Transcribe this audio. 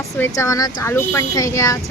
વેચાવાના ચાલુ પણ થઈ ગયા છે.